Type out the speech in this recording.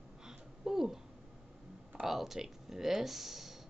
Ooh. I'll take this.